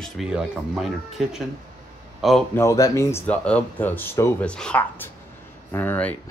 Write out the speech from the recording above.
Used to be like a minor kitchen. Oh, no, that means the stove is hot. All right.